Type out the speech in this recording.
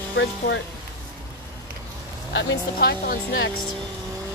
Bridgeport. That means the Python's next.